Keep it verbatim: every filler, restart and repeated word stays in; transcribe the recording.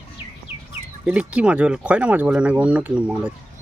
এটি কি মাছ বলে? খয়রা মাছ বলে নাকি অন্য কোনো মাছ?